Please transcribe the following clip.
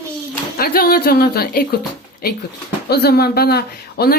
Attends, attends, attends. Écoute, écoute. O zaman bana ona.